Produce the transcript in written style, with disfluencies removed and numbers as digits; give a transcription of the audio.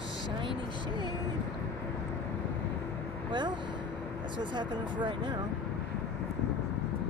Shiny shade. Well, that's what's happening for right now.